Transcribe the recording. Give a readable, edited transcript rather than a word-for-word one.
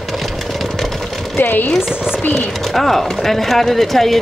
Days, speed. Oh, and how did it tell you